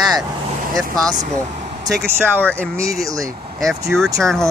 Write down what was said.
If possible, take a shower immediately after you return home.